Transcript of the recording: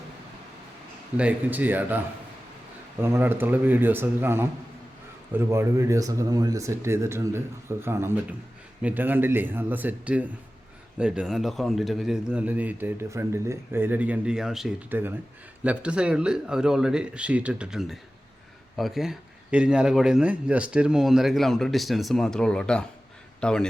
ലൈക്കും ചെയ്യാം കേട്ടോ. അപ്പോൾ നമ്മുടെ അടുത്തുള്ള വീഡിയോസൊക്കെ കാണാം. ഒരുപാട് വീഡിയോസൊക്കെ നമ്മൾ സെറ്റ് ചെയ്തിട്ടുണ്ട്, ഒക്കെ കാണാൻ പറ്റും. മുറ്റം കണ്ടില്ലേ, നല്ല സെറ്റ് ഇതായിട്ട് നല്ല കോൺക്രീറ്റൊക്കെ ചെയ്ത് നല്ല നീറ്റായിട്ട് ഫ്രണ്ടിൽ വെയിലടിക്കാണ്ടിരിക്കാൻ ഷീറ്റ് ഇട്ടേക്കണേ. ലെഫ്റ്റ് സൈഡിൽ അവർ ഓൾറെഡി ഷീറ്റ് ഇട്ടിട്ടുണ്ട്. ഓക്കെ, ഇരിഞ്ഞാലക്കുടയിൽ നിന്ന് ജസ്റ്റ് ഒരു 3.5 കിലോമീറ്റർ ഡിസ്റ്റൻസ് മാത്രമേ ഉള്ളൂ കേട്ടോ ടൗണിൽ.